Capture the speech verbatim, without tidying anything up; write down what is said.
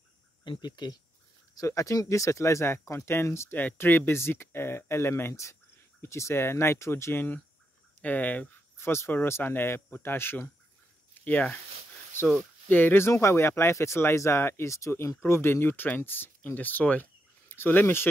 N P K. So I think this fertilizer contains uh, three basic uh, elements, which is uh, nitrogen, uh, phosphorus, and uh, potassium. Yeah. So the reason why we apply fertilizer is to improve the nutrients in the soil. So let me show